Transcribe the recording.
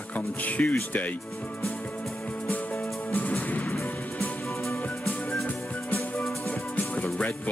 On Tuesday. Got a red